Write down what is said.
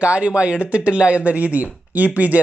കാര്യമായി എടുത്തിട്ടില്ല എന്ന രീതിയിൽ EP.